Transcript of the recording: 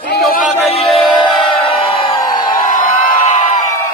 चोखा के लिए।